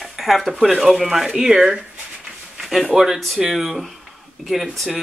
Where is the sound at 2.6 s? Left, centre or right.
Centre.